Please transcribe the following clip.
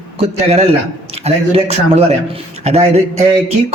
കുറ്റകരമല്ല. അതായത് ഒരു എക്സാമ്പിൾ പറയാം. അതായത് എക്ക്.